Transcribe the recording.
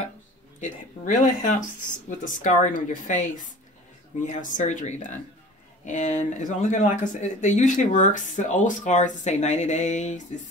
It really helps with the scarring on your face when you have surgery done. And it's only been like I said, it usually works. The old scars, say 90 days. It's